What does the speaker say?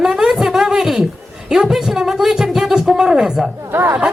На носі Новий рік. І обычно ми кличемо Дедушку Мороза. А